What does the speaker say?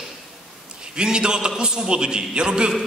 Він мені давав таку свободу дій. Я робив.